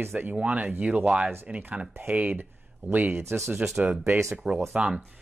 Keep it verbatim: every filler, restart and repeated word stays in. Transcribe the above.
That you want to utilize any kind of paid leads. This is just a basic rule of thumb.